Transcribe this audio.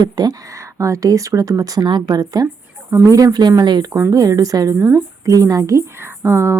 Taste ಕೂಡ ತುಂಬ ಚೆನ್ನಾಗಿ ಬರುತ್ತೆ. ಮೀಡಿಯಮ್ ಫ್ಲೇಮಲ್ಲೇ ಇಟ್ಕೊಂಡು ಎರಡು ಸೈಡನ್ನು ಕ್ಲೀನಾಗಿ.